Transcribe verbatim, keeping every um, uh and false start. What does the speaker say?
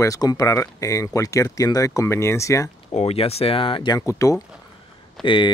Puedes comprar en cualquier tienda de conveniencia o ya sea Jean Coutu. Eh,